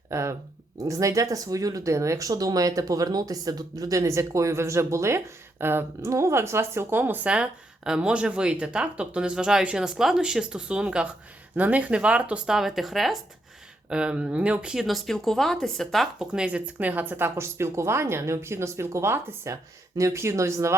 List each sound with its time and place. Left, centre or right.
0.1 s speech: right
7.3 s speech: centre
12.5 s speech: centre
13.9 s speech: centre
16.1 s speech: centre; by 20.7 s right